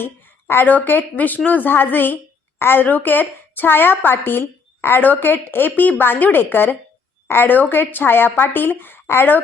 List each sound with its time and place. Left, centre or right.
0.0 s a woman's voice: left